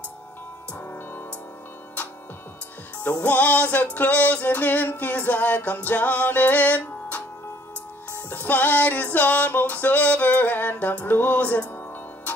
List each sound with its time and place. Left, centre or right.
2.0 s music: left
8.3 s music: left